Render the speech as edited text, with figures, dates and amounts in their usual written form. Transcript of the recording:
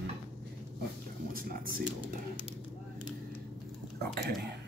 Oh, that one's not sealed. Okay.